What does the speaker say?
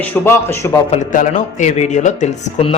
శుభ అశుభ ఫలితాలను ఈ వీడియోలో తెలుసుకుందాం.